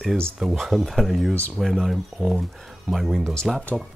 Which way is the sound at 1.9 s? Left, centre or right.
Centre.